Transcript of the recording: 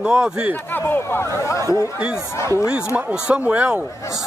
9, o Samuel.